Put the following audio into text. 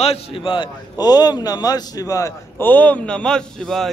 शिवाय, ओम नमः शिवाय, ओम नमः शिवाय।